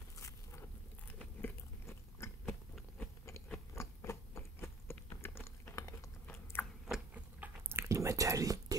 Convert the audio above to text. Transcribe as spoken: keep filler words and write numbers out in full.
今チャリって。